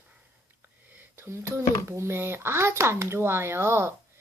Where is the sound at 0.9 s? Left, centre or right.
Right.